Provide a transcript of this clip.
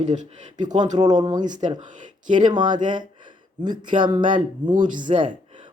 Bir kontrol olmanı isterim. Kerim Ade mükemmel, mucize.